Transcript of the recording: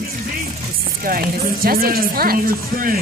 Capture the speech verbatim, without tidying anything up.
This is good. This is, Jesse just left.